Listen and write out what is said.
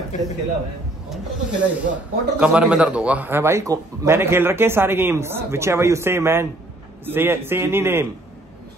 खेला हुआ है। कॉन्ट्रा तो खेला ही होगा। कॉन्ट्रा कमर में दर्द होगा है भाई। मैंने खेल रखे हैं सारे games, whichever you say man, say any name.